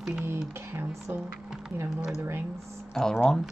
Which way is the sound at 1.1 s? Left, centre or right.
Right.